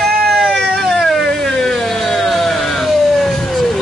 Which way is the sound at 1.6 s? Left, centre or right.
Centre.